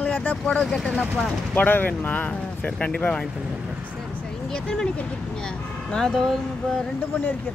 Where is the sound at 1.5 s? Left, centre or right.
Left; by 3.3 s centre.